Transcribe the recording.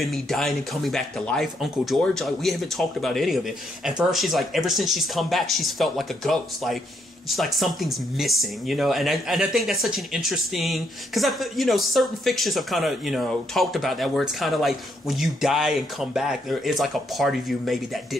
Me dying and coming back to life, Uncle George, like, we haven't talked about any of it. And for her, she's like, ever since she's come back, she's felt like a ghost. Like, it's like something's missing, you know? And I think that's such an interesting, because I, you know, certain fictions have kind of, you know, talked about that, where it's kind of like when you die and come back, there is like a part of you maybe that didn't